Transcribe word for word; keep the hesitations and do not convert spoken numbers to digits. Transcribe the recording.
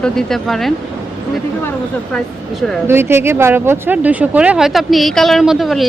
দিতে পারেন। দুই থেকে বারো বছর প্রাইস দুশো টাকা। দুই থেকে বারো বছর দুশো করে। হয়তো আপনি এই কালারের মধ্যে।